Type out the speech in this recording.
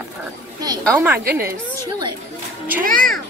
Her. Hey. Oh my goodness. Chill it. No.